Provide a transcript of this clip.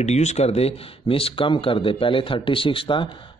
Reduce कर दे, means कम कर दे। पहले 36 था।